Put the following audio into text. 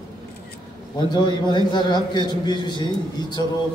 먼저 이번 행사를 함께 준비해 주신 이철호.